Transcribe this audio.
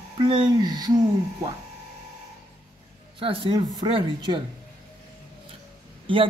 Plein jour, quoi. Ça, c'est un vrai rituel. Il y a